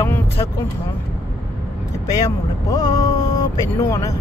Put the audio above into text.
Roob txhawb koob hmoov. Ces peb yuav mus lawm puag pem nuaj na.